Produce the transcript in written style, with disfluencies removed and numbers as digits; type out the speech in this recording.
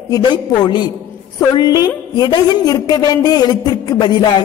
இடைப்போலி. சொல்லின் இடையில் இருக்க வேண்டிய எழுத்திற்கு பதிலாக.